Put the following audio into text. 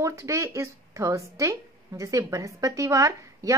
Fourth day is Thursday, जिसे बृहस्पतिवार या